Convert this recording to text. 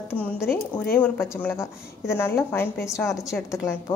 10 முந்திரி, ஒரே ஒரு பச்சை மிளகாய். இதை நல்லா ஃபைன் பேஸ்ட்டாக அரைச்சி எடுத்துக்கலாம். இப்போது.